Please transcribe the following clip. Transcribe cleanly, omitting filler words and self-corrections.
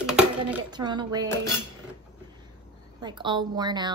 These are gonna get thrown away, like all worn out.